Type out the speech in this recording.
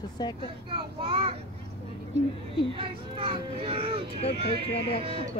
To second. Tell Coach Rydell.